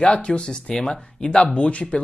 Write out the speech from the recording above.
Aqui o sistema e dar boot pelo